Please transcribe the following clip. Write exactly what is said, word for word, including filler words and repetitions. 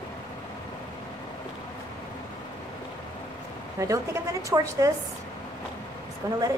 I don't think I'm gonna torch this. I'm just gonna let it